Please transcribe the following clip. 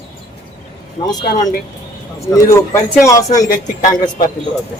నమస్కారం అండి. మీరు పరిచయం అవసరమైన వ్యక్తి కాంగ్రెస్ పార్టీలో.